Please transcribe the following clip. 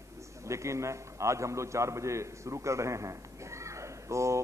लेकिन आज हम लोग 4 बजे शुरू कर रहे हैं। तो।